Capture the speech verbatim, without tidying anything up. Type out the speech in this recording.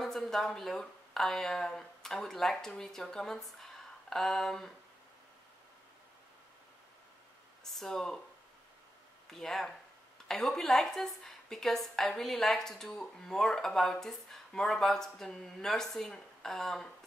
Comment them down below. I, um, I would like to read your comments. Um, so yeah, I hope you like this, because I really like to do more about this, more about the nursing um,